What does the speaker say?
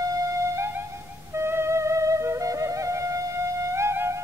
(no speech)